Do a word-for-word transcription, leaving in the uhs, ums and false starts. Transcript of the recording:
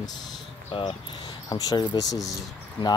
Uh, I'm sure this is not.